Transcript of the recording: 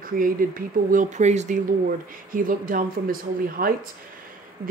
Created people will praise the Lord. He looked down from his holy heights.